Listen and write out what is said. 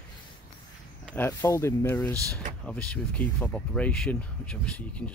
Folding mirrors, obviously with key fob operation, which obviously you can just